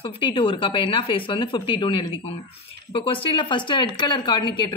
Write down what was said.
52 இருக்குது. அப்போ என் of S வந்து 52ன்னு எழுதிக்கோங்க. இப்போ கொஸ்டினில் first red colour கார்டுன்னு கேட்டு.